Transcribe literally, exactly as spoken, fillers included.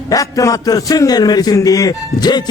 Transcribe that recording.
একটা মাত্র single medicine দিয়ে যে।